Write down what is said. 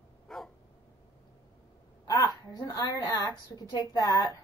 Ah, there's an iron axe. We could take that.